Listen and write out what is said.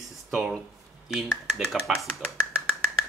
Stored in the capacitor.